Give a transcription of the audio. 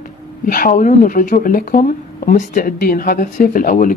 يحاولون الرجوع لكم ومستعدين. هذا السيف الأول.